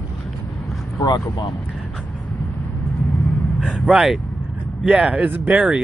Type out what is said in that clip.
Barack Obama. Right. Yeah, it's Barry.